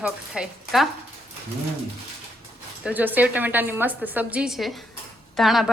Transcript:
હક થાય કા? તો જો સેવ ટમેટાની મસ્ત સબ્જી છે, ધાણા.